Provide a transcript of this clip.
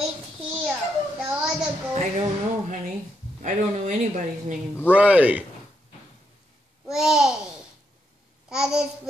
Right here. The other go. I don't know, honey. I don't know anybody's name. Ray. Ray. That is.